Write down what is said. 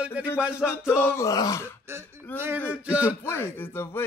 Any Tom. It's the voice. It's the voice.